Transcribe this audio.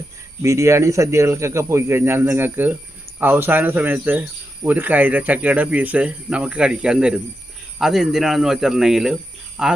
ബിരിയാണി സദ്യകൾക്കൊക്കെ പോയി കഴിഞ്ഞാൽ നിങ്ങൾക്ക് അവസാന സമയത്ത് ഒരു കൈതച്ചക്കയുടെ പീസ് നമുക്ക് കഴിക്കാൻ തരും. അതെന്തിനാണെന്ന് വെച്ചിട്ടുണ്ടെങ്കിൽ ആ